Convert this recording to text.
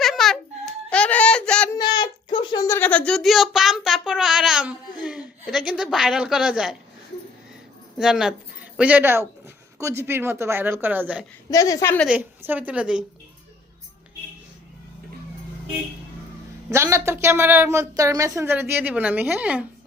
মার। আরে জান্নাত, খুব সুন্দর কথা, যদিও পাম তারপরও আরাম। এটা কিন্তু ভাইরাল করা যায় জান্নাত, ওই যে এটা কুচপির মতো ভাইরাল করা যায়। দে দে, সামনে দে, ছবি তুলে দিই। জান্নাত, তোর ক্যামেরার মধ্যে তোর মেসেঞ্জারে দিয়ে দিব না আমি, হ্যাঁ।